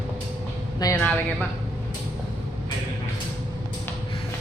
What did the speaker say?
นายนาเป็นไงบ้าง